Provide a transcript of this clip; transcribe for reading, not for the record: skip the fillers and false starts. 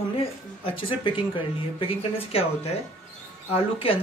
हमने अच्छे से पिकिंग कर ली है। पिकिंग करने से क्या होता है, आलू के अंदर।